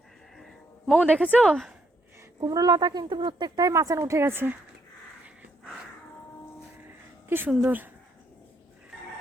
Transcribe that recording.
মৌ দেখেছো, কুমড়ো লতা কিন্তু প্রত্যেকটাই মাচান উঠে গেছে, কি সুন্দর।